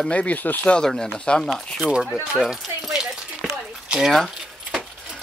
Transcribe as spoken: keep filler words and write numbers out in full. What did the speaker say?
Maybe it's the southern in us. I'm not sure, but uh, I know, I'm the same way. That's too funny. Yeah.